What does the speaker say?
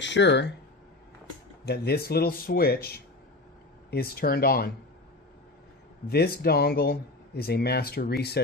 Sure that this little switch is turned on. This dongle is a master reset.